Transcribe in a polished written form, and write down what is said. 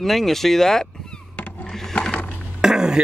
You see that?